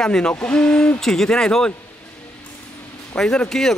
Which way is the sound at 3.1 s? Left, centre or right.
Left.